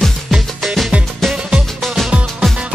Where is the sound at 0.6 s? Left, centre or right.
Centre.